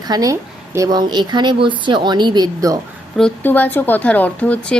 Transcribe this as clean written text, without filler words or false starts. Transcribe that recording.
এখানে এবং এখানে বসছে অনিবেদ্য। প্রত্যুবাচ কথার অর্থ হচ্ছে